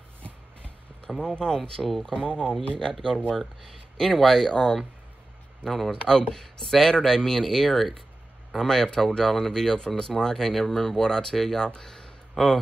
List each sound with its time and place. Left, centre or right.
1.2 s speech: centre
1.6 s speech: centre
2.1 s speech: left
11.8 s a sound: centre